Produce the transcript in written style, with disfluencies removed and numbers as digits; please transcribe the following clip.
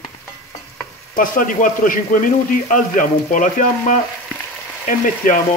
Passati 4-5 minuti alziamo un po' la fiamma e mettiamo